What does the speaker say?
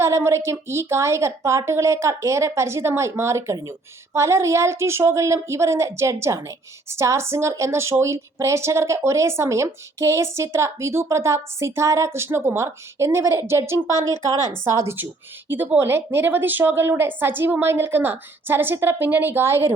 തലമുറയ്ക്കും ഈ ഗായകർ പാട്ടുകളേക്കാൾ ഏറെ പരിചിതമായി മാറിക്കഴിഞ്ഞു. പല റിയാലിറ്റി ഷോകളിലും ഇവർ ഇന്ന് ജഡ്ജാണ്. സ്റ്റാർ സിംഗർ എന്ന ഷോയിൽ പ്രേക്ഷകർക്ക് ഒരേ സമയം KS ചിത്ര, വിധു പ്രതാപ്, സിതാര കൃഷ്ണകുമാർ എന്നിവരെ ജഡ്ജിംഗ് പാനലിൽ കാണാൻ സാധിച്ചു. ഇതുപോലെ നിരവധി ഷോകളിലൂടെ സജീവമായി നിൽക്കുന്ന ചലച്ചിത്ര പിന്നണി ഗായകരുണ്ട്.